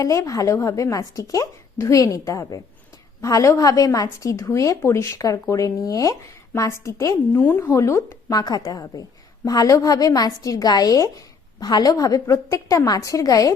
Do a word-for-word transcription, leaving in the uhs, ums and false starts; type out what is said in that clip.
ভালোভাবে মাছটিকে ধুয়ে নিতে হবে। ভালোভাবে মাছটি ধুয়ে পরিষ্কার করে নিয়ে মাছটিতে নুন হলুদ মাখাতে হবে। ভালোভাবে মাছটির গায়ে, ভালোভাবে প্রত্যেকটা মাছের গায়ে।